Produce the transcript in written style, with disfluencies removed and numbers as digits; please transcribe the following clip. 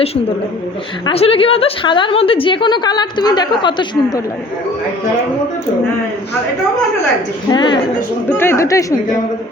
সুন্দর লাগে। আসলে কি বলতো, সাদার মধ্যে যে কোনো কালার তুমি দেখো কত সুন্দর লাগে। হ্যাঁ, এটাও ভালো লাগছে। হ্যাঁ, দুটোই দুটোই সুন্দর।